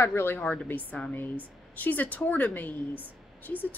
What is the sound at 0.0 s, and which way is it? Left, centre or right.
Speech, left.